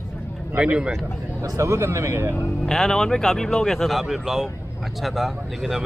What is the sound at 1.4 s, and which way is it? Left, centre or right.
Speech, right.